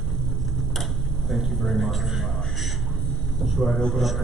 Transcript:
Thank you very much. So I'd open up.